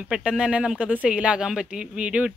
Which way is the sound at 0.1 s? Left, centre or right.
Centre.